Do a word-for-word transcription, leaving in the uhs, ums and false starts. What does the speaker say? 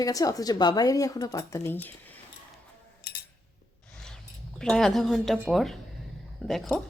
গেছে, অথচ বাবাইয়েরই এখনো পাত্তা নেই। প্রায় আধা ঘন্টা পর দেখো।